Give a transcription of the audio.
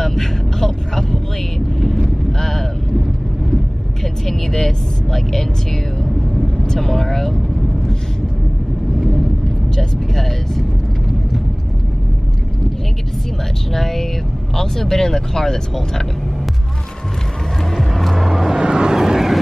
I'll probably continue this like into tomorrow, just because you didn't get to see much, and I've also been in the car this whole time.